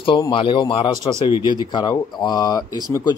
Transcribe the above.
तो मालेगांव महाराष्ट्र से वीडियो दिखा रहा हूँ। इसमें कुछ।